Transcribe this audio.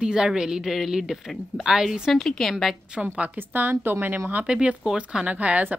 These are really really different. I recently came back from Pakistan, तो मैंने वहाँ पे भी ऑफ कोर्स खाना खाया, सब।